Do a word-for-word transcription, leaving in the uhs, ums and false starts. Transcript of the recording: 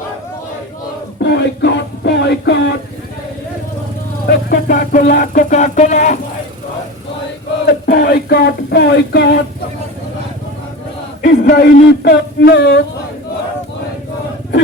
Boycott, boycott. Coca Cola, Coca Cola. Boycott, boycott. Israeli পণ্য।